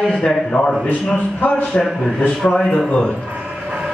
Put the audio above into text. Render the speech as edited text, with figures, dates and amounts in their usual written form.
That Lord Vishnu's third step will destroy the earth.